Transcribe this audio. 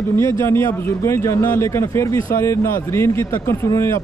دنیا جانی ہے، بزرگاں کی جاننا، لیکن پھر بھی سارے ناظرین کی تکن سننے۔